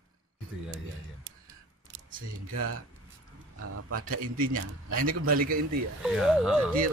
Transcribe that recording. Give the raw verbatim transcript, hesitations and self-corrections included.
Gitu ya, ya, ya. Sehingga uh, pada intinya, nah ini kembali ke inti ya. Ya, Jadi.